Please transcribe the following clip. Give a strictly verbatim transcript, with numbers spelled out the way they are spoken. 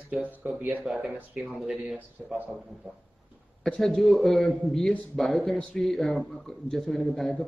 जो उसको B S biochemistry Mohammad Ali university से पास आउट होता? अच्छा, जो B S biochemistry, जैसे मैंने बताया था।